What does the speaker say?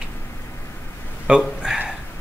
Oh.